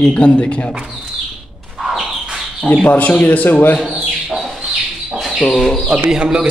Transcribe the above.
ये गंद देखें आप, ये बारिशों की वजह से हुआ है। तो अभी हम लोग।